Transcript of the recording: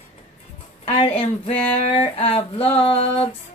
RM Ver Vlogs.